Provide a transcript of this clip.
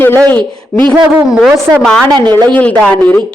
நிலை மிகவும் மோசமான நிலையில்தான் இருக்கிறது.